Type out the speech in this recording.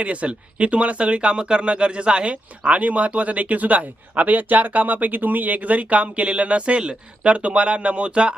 असेल, ही तुम्हाला सगळी कामं करणं गरजेचं आहे आणि महत्त्वाचं देखील सुद्धा आहे. आता या चार कामापैकी तुम्ही एक जरी काम केलेलं नसेल तर तुम्हाला नमोचा.